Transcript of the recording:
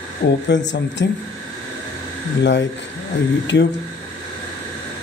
Open something like a YouTube.